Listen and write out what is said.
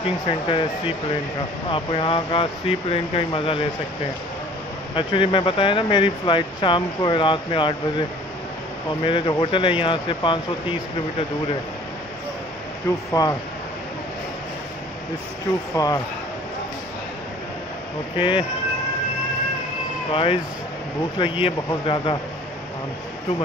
Booking centre है सी plane का, आप यहाँ का सी प्लेन का ही मज़ा ले सकते हैं। एक्चुअली मैं बताया ना, मेरी फ़्लाइट शाम को है, रात में 8 बजे, और मेरे जो होटल है यहाँ से 530 किलोमीटर दूर है। Too far, it's too far. Okay guys, भूख लगी है बहुत ज़्यादा, टू।